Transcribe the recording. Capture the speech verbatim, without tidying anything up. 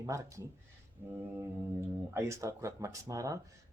Marki, mm, a jest to akurat Max Mara.